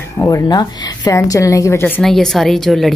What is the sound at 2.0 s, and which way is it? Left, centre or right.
Speech, centre.